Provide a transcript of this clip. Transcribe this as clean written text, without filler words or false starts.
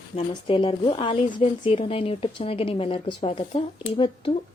ನಮಸ್ತೆ ಎಲ್ಲರಿಗೂ, All is well 09 YouTube ಚಾನಲ್ಗೆ ನಿಮ್ಮೆಲ್ಲರಿಗೂ ಸ್ವಾಗತ. ಇವತ್ತು